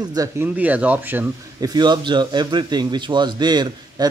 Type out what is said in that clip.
The Hindi as option. If you observe everything which was there.